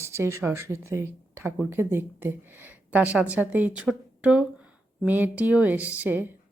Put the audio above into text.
আসছে সরস্বতী ঠাকুরকে দেখতে। তার সাথে সাথে এই ছোট্ট মেয়েটিও এসছে।